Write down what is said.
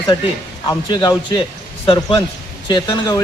साठी आमचे गावचे सरपंच चेतन गवळी.